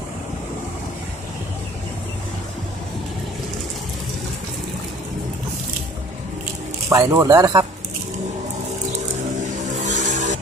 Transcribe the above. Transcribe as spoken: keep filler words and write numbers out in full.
ไปนู่นแล้วนะครับ